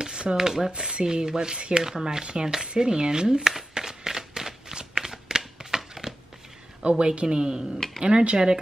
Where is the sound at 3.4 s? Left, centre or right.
Centre.